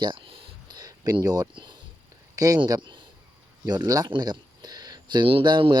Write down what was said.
จะ เป็นยอด แข้งครับ ยอดลักนะครับ ซึ่งด้านเมื่อ